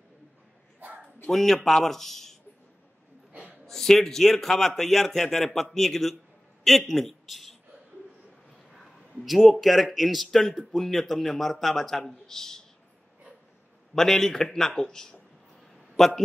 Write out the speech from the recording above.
પુણ્ય પાવર. શેઠ ઝેર ખાવા તૈયાર થયા ત્યારે પત્નીએ કીધું, એક મિનિટ જુઓ, ક્યારેક ઇન્સ્ટન્ટ પુણ્ય તમને મરતા બચાવી જશે. બનેલી ઘટના કહું છું. પત્ની.